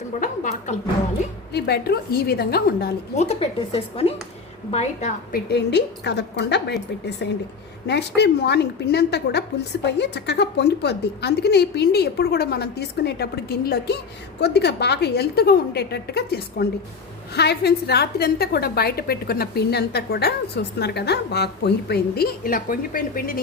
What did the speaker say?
కూడా బాగా కలుపుకోవాలి. ఈ బెటర్ ఈ విధంగా ఉండాలి. మూత పెట్టేసేసుకొని బయట పెట్టేయండి, కదపకుండా బయట పెట్టేసేయండి. Next day morning పిండి అంతా కూడా పులిసిపోయి చక్కగా పొంగిపోద్ది. అందుకనే ఈ పిండి ఎప్పుడు కూడా మనం తీసుకునేటప్పుడు గిన్నెలోకి కొద్దిగా బాగా ఎల్తుగా ఉండేటట్టుగా చేసుకోండి. హాయ్ ఫ్రెండ్స్, రాత్రి అంతా కూడా బయట పెట్టుకున్న పిండి అంతా కూడా చూస్తున్నారు కదా, బాగా పొంగిపోయింది. ఇలా పొంగిపోయిన పిండిని